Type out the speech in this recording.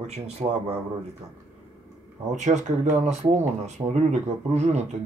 Очень слабая вроде как. А вот сейчас, когда она сломана, смотрю, такая пружина-то.